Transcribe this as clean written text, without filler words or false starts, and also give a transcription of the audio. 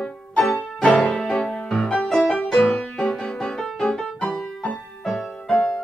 (no speech)